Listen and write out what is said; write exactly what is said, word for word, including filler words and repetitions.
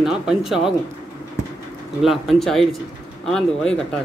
Punch ஆகும், சரிங்களா? Punch ஆகிடுச்சு, ஆனால் அந்த ஒயர் கட் ஆகாது.